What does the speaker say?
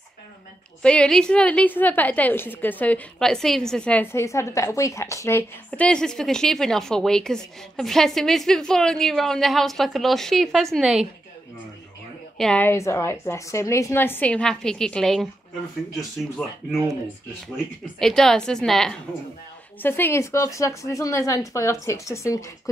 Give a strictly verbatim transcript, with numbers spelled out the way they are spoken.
But yeah, at least he's had, at least he's had a better day, which is good. So, like Stephen says, he's had a better week, actually. I don't know if it's because you've been off all week, because bless him, he's been following you around the house like a lost sheep, hasn't he? No, he's all right. Yeah, he's all right, bless him. It's nice to see him happy, giggling. Everything just seems like normal this week. It does, doesn't it? So the thing is, obviously, like, he's on those antibiotics just in, because